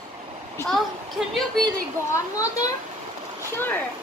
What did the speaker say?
Oh, can you be the godmother? Sure.